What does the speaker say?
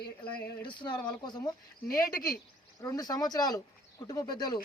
ఎలా ఏడుస్తున్నారో వాళ్ళ కోసము నేటికి 2 సంవత్సరాలు కుటుంబ పెద్దలు.